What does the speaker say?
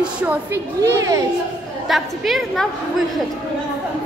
Еще, офигеть! Так, теперь на выход.